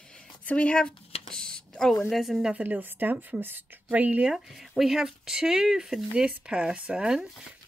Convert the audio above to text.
So we have, oh, and there's another little stamp from Australia. We have two for this person.